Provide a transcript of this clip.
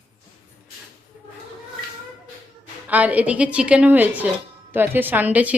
আর এদিকে চিকেনও হয়েছে। তো আজকে সানডে ছিল।